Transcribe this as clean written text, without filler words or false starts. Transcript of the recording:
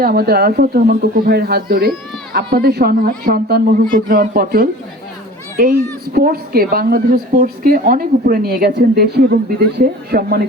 আমাদের আরাফাত রহমান কোকো ভাইয়ের হাত ধরে আপনাদের সন্তান মরহুম ফজলুর রহমান পটল এই স্পোর্টসকে, বাংলাদেশের স্পোর্টসকে অনেক উপরে নিয়ে গেছেন, দেশে এবং বিদেশে সম্মানিত।